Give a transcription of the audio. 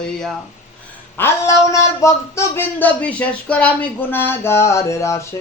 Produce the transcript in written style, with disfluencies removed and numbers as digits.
লইয়া আল্লাহ ওনার ভক্তবৃন্দ, বিশেষ করে আমি গুনাহগারের।